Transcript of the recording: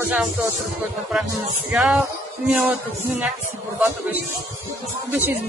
Уважавам този труд, който направихме сега. Миналата година някакси борбата беше.